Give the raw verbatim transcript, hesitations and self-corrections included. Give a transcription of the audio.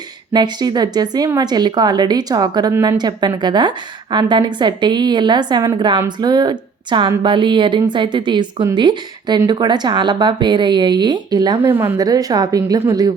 Next ఇది వచ్చేసి మా చెల్లికి ఆల్రెడీ చాకర్ ఉందని చెప్పాను కదా, దానికి సెట్ అయ్యి ఇలా సెవెన్ గ్రామ్స్లో చాంద్బాలి ఇయర్ రింగ్స్ అయితే తీసుకుంది. రెండు కూడా చాలా బాగా పేరయ్యాయి. ఇలా మేమందరూ షాపింగ్లో మునిగి.